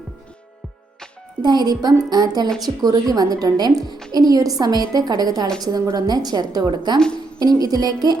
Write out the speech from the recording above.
ഇതാ ഇതിപ്പം തിളച്ച് കുറുകി വന്നിട്ടുണ്ട്. ഇനി ഈ ഒരു സമയത്ത് കടുക് താളിച്ചതും കൂടെ ഒന്ന് ചേർത്ത് കൊടുക്കാം. ഇനി ഇതിലേക്ക്